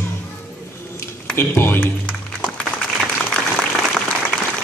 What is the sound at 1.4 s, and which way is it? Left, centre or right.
Speech, left.